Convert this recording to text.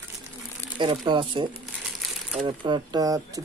Adapter আছে, অ্যাডাপ্টারটা।